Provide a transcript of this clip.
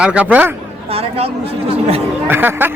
আর কাপড়া? তারে কাজ মুছি টুছি।